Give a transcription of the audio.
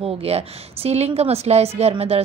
हो गया। सीलिंग का मसला है इस घर में।